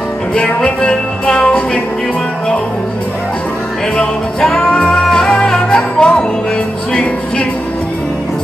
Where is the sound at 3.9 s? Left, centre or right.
Centre.